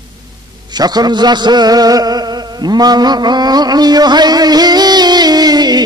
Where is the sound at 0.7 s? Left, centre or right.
Right.